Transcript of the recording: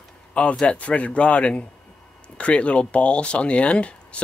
of that threaded rod and create little balls on the end.